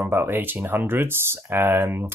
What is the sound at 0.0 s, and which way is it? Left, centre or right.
Speech, right.